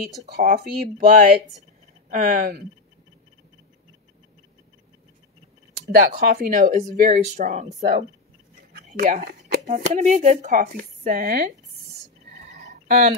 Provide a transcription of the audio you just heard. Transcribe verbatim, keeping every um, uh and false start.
Coffee, but um, that coffee note is very strong. So yeah, that's gonna be a good coffee scent. Um,